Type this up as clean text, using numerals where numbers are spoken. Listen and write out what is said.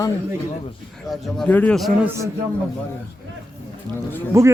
Görüyorsunuz. Bugün.